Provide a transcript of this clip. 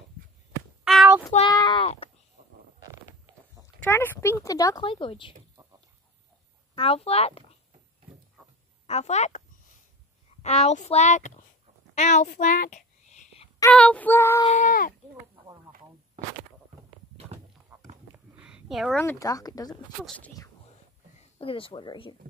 Owl flack! Trying to speak the duck language. Owl flack. Owl flack. Owl flack. Owl flack. Owl flack! Yeah, we're on the dock. It doesn't feel stable. Look at this wood right here.